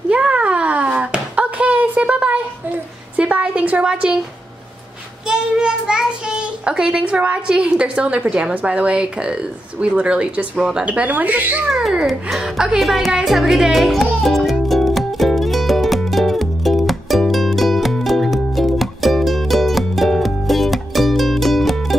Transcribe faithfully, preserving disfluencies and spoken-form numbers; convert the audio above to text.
Yeah. Okay, say bye-bye. Say bye, thanks for watching. Okay, thanks for watching. They're still in their pajamas, by the way, because we literally just rolled out of bed and went to the store. Okay, bye guys. Have a good day.